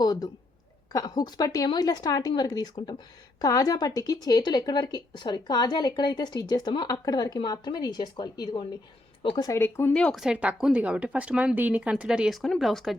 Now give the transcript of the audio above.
వద్దు. హుక్స్ పట్టి ఏమో ఇలా స్టార్టింగ్ వరకు తీసుకుంటాం. కాజా పట్టికి చేతులు ఎక్కడి వరకు, సారీ కాజాలు ఎక్కడైతే స్టిచ్ చేస్తామో అక్కడి వరకు మాత్రమే తీసేసుకోవాలి. ఇదిగోండి, ఒక సైడ్ ఎక్కువ ఉంది, ఒక సైడ్ తక్కువ ఉంది కాబట్టి ఫస్ట్ మనం దీన్ని కన్సిడర్ చేసుకొని బ్లౌజ్ కట్.